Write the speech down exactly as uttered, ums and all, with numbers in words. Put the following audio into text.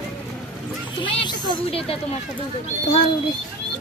তুমি একটা ছবি উঠে তোমার সাথে উঠে। তোমার উঠে।